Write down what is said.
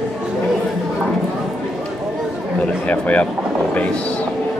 Build it halfway up on the base.